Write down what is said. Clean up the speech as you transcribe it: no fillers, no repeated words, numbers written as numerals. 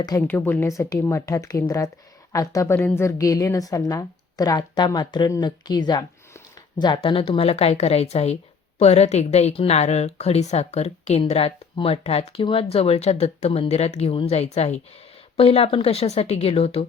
Thank you बोलण्यासाठी मठात, केंद्रात आत्तापर्यंत जर गेले नसाल ना, तर आत्ता मात्र नक्की जा. जाताना तुम्हाला काय करायचं आहे, परत एकदा एक नारळ, खडीसाखर केंद्रात, मठात किंवा जवळच्या दत्त मंदिरात घेऊन जायचं आहे. पहिलं आपण कशासाठी गेलो होतो?